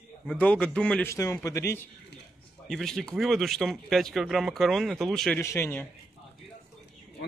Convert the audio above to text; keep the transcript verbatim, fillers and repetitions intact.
Мы долго думали, что ему подарить, и пришли к выводу, что пять килограмм макарон — это лучшее решение.